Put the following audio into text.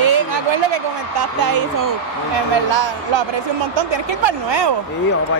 Sí, me acuerdo que comentaste ahí, so, en verdad, lo aprecio un montón. Tienes que ir para el nuevo. Sí, vamos para.